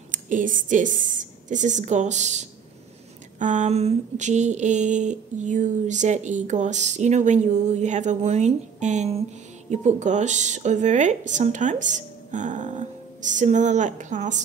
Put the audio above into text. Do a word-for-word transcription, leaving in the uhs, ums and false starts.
Is this. This is gauze. Um, G A U Z E, gauze. You know when you, you have a wound and you put gauze over it sometimes, uh, similar like plaster.